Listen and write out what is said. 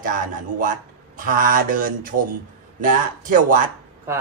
จารย์อนุวัฒน์พาเดินชมนะเที่ยววัด